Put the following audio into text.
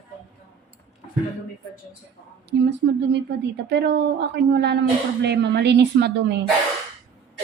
Mas madumi pa dyan sa paa mo. Yung mas madumi pa dito. Pero akin wala namang problema. Malinis madumi.